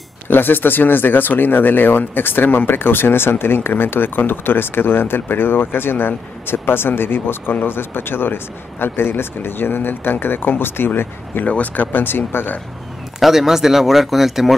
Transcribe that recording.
Las estaciones de gasolina de León extreman precauciones ante el incremento de conductores que durante el periodo vacacional se pasan de vivos con los despachadores al pedirles que les llenen el tanque de combustible y luego escapan sin pagar. Además de laborar con el temor